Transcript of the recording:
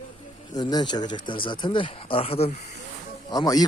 Önden çekecekler zaten de arkadan ama iyi.